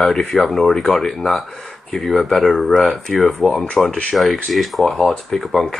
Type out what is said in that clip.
Mode if you haven't already got it, and that give you a better view of what I'm trying to show you, because it is quite hard to pick up on.